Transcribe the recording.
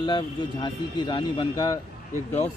जो झांसी की रानी बनकर एक डॉग।